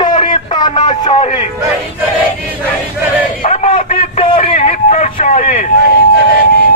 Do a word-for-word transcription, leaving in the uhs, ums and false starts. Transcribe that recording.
तेरी तानाशाही नहीं चलेगी, नहीं चलेगी। मोदी तेरी हिटलरशाही।